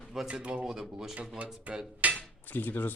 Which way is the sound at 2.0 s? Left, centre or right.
Right.